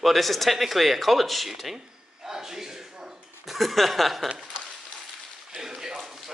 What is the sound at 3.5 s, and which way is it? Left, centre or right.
Speech, centre.